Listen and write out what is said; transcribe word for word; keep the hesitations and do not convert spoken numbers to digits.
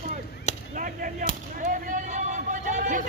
Flag area.